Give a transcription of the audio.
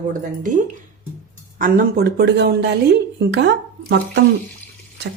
కూడదండి. అన్నం పొడి పొడిగా ఉండాలి. ఇంకా మొత్తం.